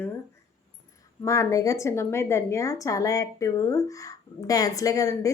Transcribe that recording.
మా అన్నయ్య గారు చిన్నమ్మాయి ధన్య చాలా యాక్టివ్. డ్యాన్స్లే కదండి.